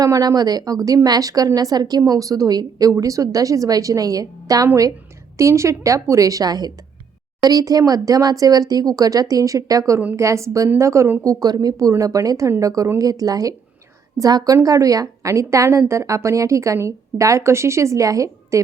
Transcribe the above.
प्रमाणामध्ये अगदी मॅश करण्यासारखी मौसूद होईल एवढीसुद्धा शिजवायची नाही आहे, त्यामुळे 3 शिट्ट्या पुरेशा आहेत. तर इथे मध्यम आचेवरती कुकरच्या 3 शिट्ट्या करून गॅस बंद करून कुकर मी पूर्णपणे थंड करून घेतला आहे. झाकण काढूया आणि त्यानंतर आपण या ठिकाणी डाळ कशी शिजली आहे ते.